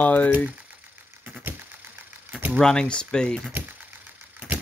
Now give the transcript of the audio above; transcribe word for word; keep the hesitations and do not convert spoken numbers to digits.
Running speed.